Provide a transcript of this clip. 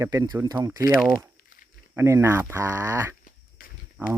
จะเป็นศูนย์ท่องเที่ยว อันนี้หน้าผา เอา